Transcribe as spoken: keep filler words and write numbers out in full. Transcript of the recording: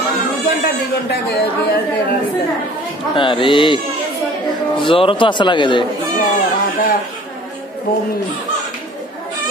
দুই ঘন্টা দুই ঘন্টা। আরে জ্বর তো আছে লাগে যে। জ্বর, বমি।